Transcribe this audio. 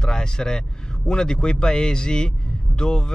Essere uno di quei paesi dove